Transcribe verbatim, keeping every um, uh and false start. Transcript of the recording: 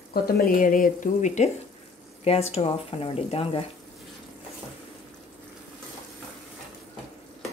கொத்தமல்லி இலையை தூவிட்டு gas stove off பண்ண வேண்டியதுதாங்க.